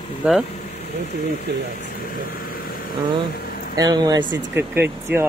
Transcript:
Да? Это вентиляция, да. А, Масечка, котя.